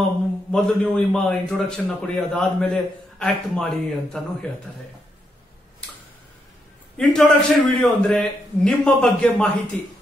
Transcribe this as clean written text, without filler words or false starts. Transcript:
ಮೊದಲು ನೀವು ನಿಮ್ಮ ಇಂಟ್ರೊಡಕ್ಷನ್ ಕೊಡಿ, ಅದಾದ್ಮೇಲೆ ಆಕ್ಟ್ ಮಾಡಿ ಅಂತಾನು ಹೇಳ್ತಾರೆ. ಇಂಟ್ರೊಡಕ್ಷನ್ ವಿಡಿಯೋ ಅಂದ್ರೆ ನಿಮ್ಮ ಬಗ್ಗೆ ಮಾಹಿತಿ.